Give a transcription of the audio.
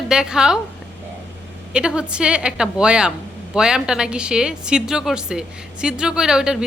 দেখাও, এটা হচ্ছে একটা বয়াম। বয়ামটা নাকি সে ছিদ্র করছে, ছিদ্র কইরা ওইটার।